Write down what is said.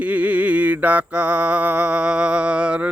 ডাকার।